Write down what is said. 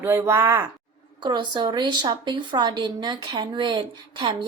ด้วยว่า Grocery shopping for dinner can't wait แถม